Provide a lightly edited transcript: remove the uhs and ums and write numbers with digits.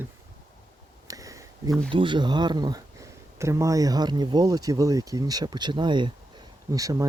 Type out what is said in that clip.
Він дуже гарно тримає гарні волоті великі, він ще починає, він ще має.